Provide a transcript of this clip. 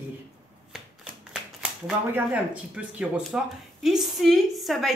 On va regarder un petit peu ce qui ressort. Ici, ça va être